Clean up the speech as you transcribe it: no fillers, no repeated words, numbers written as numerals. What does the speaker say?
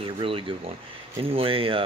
Is a really good one. Anyway,